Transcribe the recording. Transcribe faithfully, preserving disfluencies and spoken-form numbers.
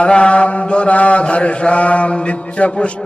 दुराधर्षाम् नित्यपुष्।